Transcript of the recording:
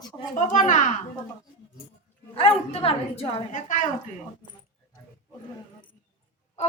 হবো না। আরে উঠতে পারবে, কিছু হবে না। একাই ওঠে।